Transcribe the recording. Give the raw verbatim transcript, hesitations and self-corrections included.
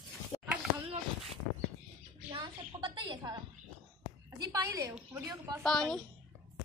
अब हम लोग यहाँ सबको पता ही है सारा। अजी पानी ले आओ वीडियो के पास। पानी।